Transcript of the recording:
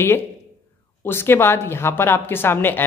उसके बाद यहाँ पर आपके सामने।